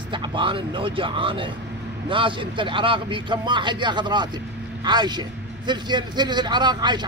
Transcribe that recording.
تعبانة، النوجه جعانة، ناس انت العراق بي كم واحد ياخذ راتب عايشه، ثلث العراق عايش.